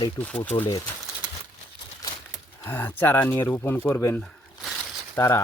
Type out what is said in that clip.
একটু পটলের চারা নিয়ে রোপণ করবেন তারা।